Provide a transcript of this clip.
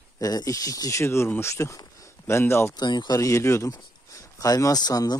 İki kişi durmuştu. Ben de alttan yukarı geliyordum. Kaymaz sandım.